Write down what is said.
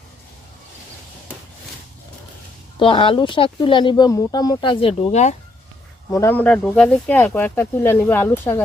তো আলু শাক তুলে নিব, মোটা মোটা যে ডোগা, মোটা মোটা ডোগা দেখে কয়েকটা তুলে নিব আলু শাক।